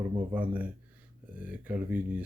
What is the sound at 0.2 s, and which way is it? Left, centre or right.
Speech, centre.